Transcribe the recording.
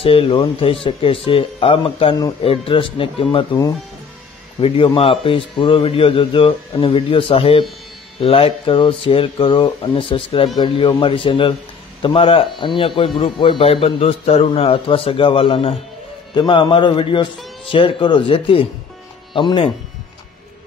છે, લોન થઈ શકે છે. આ મકાનનું એડ્રેસ ને કિંમત હું વિડીયોમાં આપીશ. પૂરો વિડીયો જોજો અને વિડીયો સાહેબ લાઇક કરો, શેર કરો અને સબસ્ક્રાઈબ કરી લ્યો અમારી ચેનલ. તમારા અન્ય કોઈ ગ્રુપ હોય, ભાઈબંધ દોસ્તારોના અથવા સગાવાલાના, તેમાં અમારો વિડીયો શેર કરો, જેથી અમને.